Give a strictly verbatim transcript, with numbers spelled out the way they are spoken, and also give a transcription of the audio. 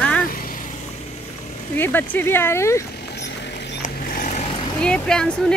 हाँ, ये बच्चे भी आ रहे हैं। ये प्रियांशु ने।